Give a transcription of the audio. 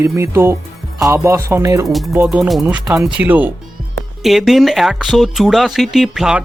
নির্মিত আবাসনের উদ্বোধন অনুষ্ঠান ছিল। এদিন 184টি ফ্ল্যাট।